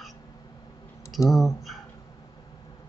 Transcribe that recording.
Так.